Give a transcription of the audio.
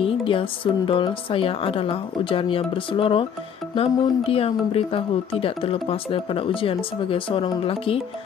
Dia sundol saya adalah, ujarnya berseloroh. Namun dia memberitahu tidak terlepas daripada ujian sebagai seorang lelaki.